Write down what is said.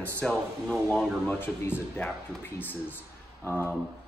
Sell no longer much of these adapter pieces.